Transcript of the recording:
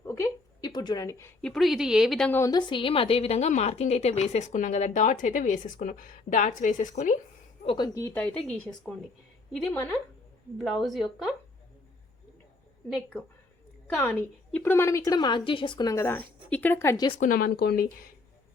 Okay, ఇప్పుడు చూడండి, ఇప్పుడు ఇది ఏ విధంగా ఉందో సేమ్ అదే విధంగా మార్కింగ్ అయితే వేసేసుకున్నాం కదా, డాట్స్ అయితే వేసేసుకున్నాం. డాట్స్ వేసేసుకొని ఒక గీత అయితే గీసేసుకోండి. ఇది మన బ్లౌజ్ యొక్క నెక్. కానీ ఇప్పుడు మనం ఇక్కడ మార్క్ చేసేసుకున్నాం కదా, ఇక్కడ కట్ చేసుకున్నాం అనుకోండి.